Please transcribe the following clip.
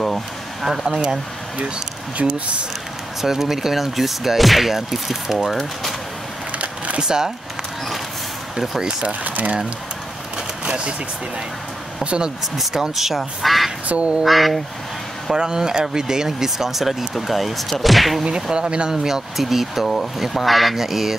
Go. Ano yan? Juice. Juice. So, bumili kami ng juice, guys. Ayan, 54. Isa? 54 isa. Ayan. Dati 69. Also, nag-discount siya. So, parang everyday nag-discount sila dito, guys. Charot. So, bumili pala kami ng milk tea dito. Yung pangalan niya is